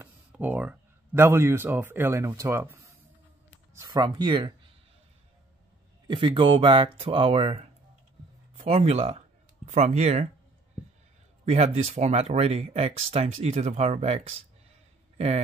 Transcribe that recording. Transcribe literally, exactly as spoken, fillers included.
or W's of ln of twelve. From here, if we go back to our formula from here, we have this format already, x times e to the power of x. And